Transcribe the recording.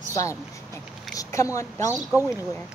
Son. Come on, don't go anywhere.